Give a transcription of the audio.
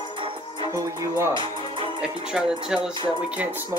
Who you are. If you try to tell us that we can't smoke.